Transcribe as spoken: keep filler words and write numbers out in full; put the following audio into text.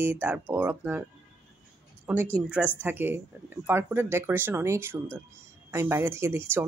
তারপর আপনার অনেক ইন্টারেস্ট থাকে। পার্কউডের ডেকোরেশন অনেক সুন্দর, আমি বাইরে থেকে দেখেছি।